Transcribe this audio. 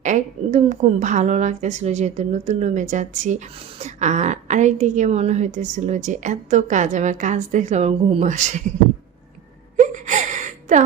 একদম খুব ভালো লাগতেছিল যেহেতু নতুন রুমে যাচ্ছি। আর আরেকদিকে মনে হইতেছিল যে এত কাজ, আমার কাজ দেখলে আমার ঘুম আসে। তো।